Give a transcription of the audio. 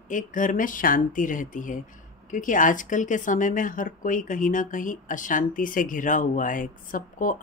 एक घर में शांति रहती है, क्योंकि आजकल के समय में हर कोई कहीं ना कहीं अशांति से घिरा हुआ है। सबको।